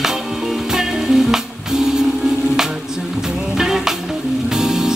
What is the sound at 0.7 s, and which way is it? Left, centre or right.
Music, centre.